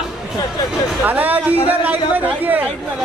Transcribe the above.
अनाया जी इधर राइट में देखिए।